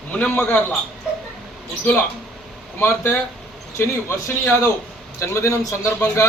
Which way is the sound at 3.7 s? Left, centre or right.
Left.